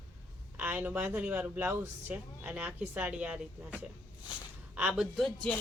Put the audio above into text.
આ એનું બાંધણીવાળું બ્લાઉઝ છે અને આખી સાડી આ રીતના છે. આ બધું જ જે.